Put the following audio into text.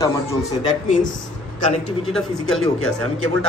আমার চলছে, that means কানেক্টিভিটিটা physically ওকে আছে। আমি কেবলটা